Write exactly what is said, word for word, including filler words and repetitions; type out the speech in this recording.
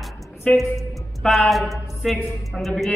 Six, five, six from the beginning.